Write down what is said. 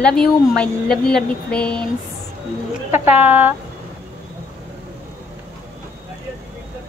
Love you my lovely lovely friends, tata.